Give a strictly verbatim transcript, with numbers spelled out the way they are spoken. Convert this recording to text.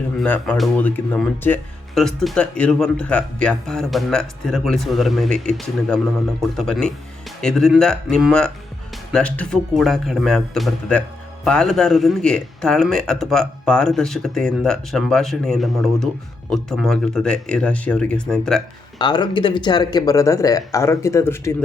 ಮಾಡುವುದಕ್ಕಿಂತ ಮುಂಚೆ ಪ್ರಸ್ತುತ ಇರುವಂತಹ ವ್ಯಾಪಾರವನ್ನು ಸ್ಥಿರಗೊಳಿಸುವುದರ ಮೇಲೆ ಹೆಚ್ಚಿನ ಗಮನವನ್ನು ಕೊಡ್ತಾ ಬನ್ನಿ. ಇದರಿಂದ ನಿಮ್ಮ ನಷ್ಟವೂ ಕೂಡ ಕಡಿಮೆ ಆಗ್ತಾ ಬರ್ತದೆ. ಪಾಲುದಾರರೊಂದಿಗೆ ತಾಳ್ಮೆ ಅಥವಾ ಪಾರದರ್ಶಕತೆಯಿಂದ ಸಂಭಾಷಣೆಯನ್ನು ಮಾಡುವುದು ಉತ್ತಮವಾಗಿರ್ತದೆ ಈ ರಾಶಿಯವರಿಗೆ ಸ್ನೇಹಿತರೆ. ಆರೋಗ್ಯದ ವಿಚಾರಕ್ಕೆ ಬರೋದಾದರೆ, ಆರೋಗ್ಯದ ದೃಷ್ಟಿಯಿಂದ.